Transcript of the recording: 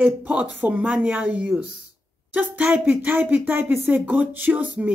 A pot for manual use. Just type it, type it, type it. Say, God chose me.